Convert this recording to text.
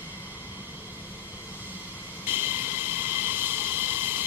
(no speech)